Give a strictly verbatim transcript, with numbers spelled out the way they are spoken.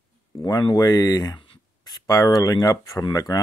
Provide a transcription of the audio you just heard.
One way spiraling up from the ground.